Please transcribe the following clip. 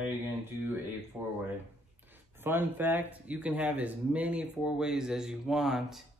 Now you're gonna do a four-way. Fun fact, you can have as many four-ways as you want.